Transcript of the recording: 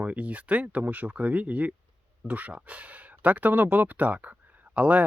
Їсти, тому що в крові її душа. Так то воно було б так. Але